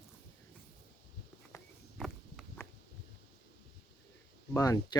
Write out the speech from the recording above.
บ้านเจ